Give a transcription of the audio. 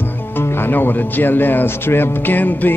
I know what a jealous trip can be.